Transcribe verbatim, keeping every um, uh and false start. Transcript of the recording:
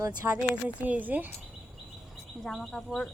তো ছাদে এসেছি, এই যে জামা কাপড়।